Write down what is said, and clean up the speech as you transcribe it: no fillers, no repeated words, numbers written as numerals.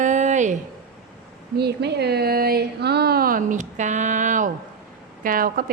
ย มีอีกไหมเอ่ยอ๋อมีกาว กาวก็เป็น